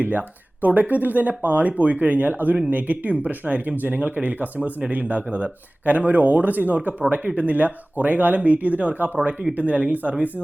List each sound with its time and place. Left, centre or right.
0.0 s speech: right